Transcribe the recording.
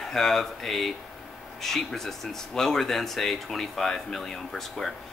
Have a sheet resistance lower than, say, 25 milliohm per square.